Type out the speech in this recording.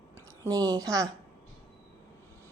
นี่ค่ะ